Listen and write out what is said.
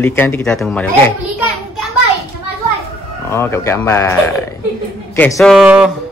Belikan nanti kita datang rumah dia, okey? Belikan Bukit Ambai sama Azwan. Oh, kat Bukit Ambai. Okay, so.